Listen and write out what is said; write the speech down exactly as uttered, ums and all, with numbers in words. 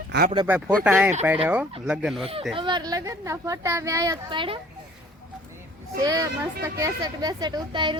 આપણે ભાઈ ફોટા અહીં પાડ્યા હો લગ્ન વખતે. અમારા લગ્નના ફોટા મેં આયા જ પાડ્યા છે. મસ્ત કેસેટ બેસેટ ઉતાર્યું.